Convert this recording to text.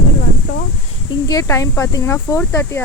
வந்துட்டோம். இங்கே டைம் பார்த்தீங்கன்னா 4:30.